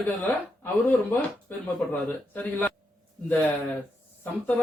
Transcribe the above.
இருக்கிறதுல அவரும் ரொம்ப பெருமைப்படுறாரு. சரிங்களா? இந்த சமுத்திர.